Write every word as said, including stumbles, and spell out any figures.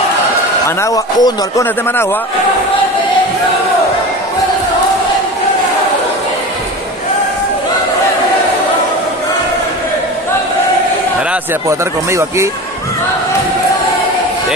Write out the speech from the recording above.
Managua uno, Halcones de Managua. Gracias por estar conmigo aquí.